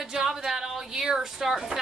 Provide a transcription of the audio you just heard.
Good job of that all year, starting.